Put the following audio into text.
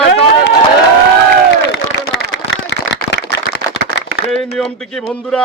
সেই নিয়মটি কি বন্ধুরা?